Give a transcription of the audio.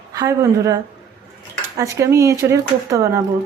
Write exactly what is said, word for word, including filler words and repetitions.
High বন্ধুরা, আজকে আমি এঁচোড়ের কোপ্তা বানাবো।